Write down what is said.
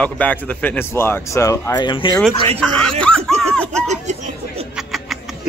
Welcome back to the fitness vlog. So I am here with Rachel Rader.